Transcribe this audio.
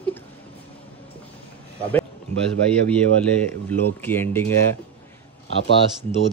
बस भाई अब ये वाले व्लॉग की एंडिंग है। आपस दो।